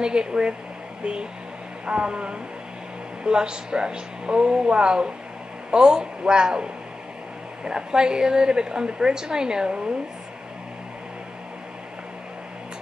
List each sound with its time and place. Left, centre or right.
0.0 s a woman's voice: right
1.9 s a woman's voice: right